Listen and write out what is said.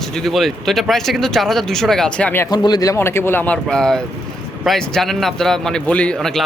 যদি বলি তো এটা প্রাইসটা কিন্তু 4200 টাকা আছে। আমি এখন বলে দিলাম, অনেকে বলে আমার প্রাইস জানেন না আপনারা, মানে বলি অনেক।